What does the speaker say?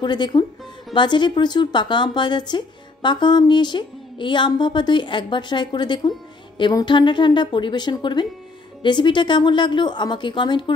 করে দেখুন। বাজারে প্রচুর পাকা আম পাওয়া যাচ্ছে। পাকা আম নিয়ে এসে এই আম ভাপা দই একবার ট্রাই করে দেখুন এবং ঠান্ডা ঠান্ডা পরিবেশন করবেন। রেসিপিটা কেমন লাগলো আমাকে কমেন্ট করে।